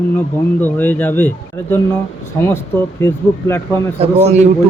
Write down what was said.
বন্ধ হয়ে যাবে। তার জন্য সমস্ত ফেসবুক প্ল্যাটফর্মে এবং ইউটিউব।